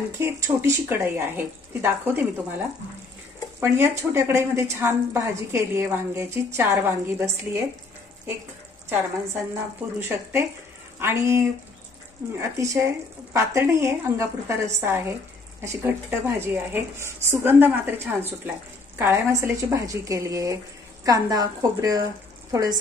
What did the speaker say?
आणखी एक छोटीशी कढई आहे, ती दाखवते मी तुम्हाला. पण या छोट्या कढईमध्ये छान भाजी केली आहे वांग्याची. 4 वांगी बसली आहे, एक 4 माणसांना पुरू शकते आणि अतिशय पातळ नाही आहे, अंगापुरता रस्सा आहे, अशी घट्ट भाजी आहे. सुगंध मात्र छान सुटलाय. काळ्या मसाल्याची भाजी केली आहे, कांदा, खोबरं, थोडंसं.